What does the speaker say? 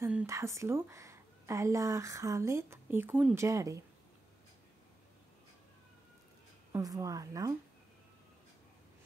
نتحصلوا على خليط يكون جاري. Voilà.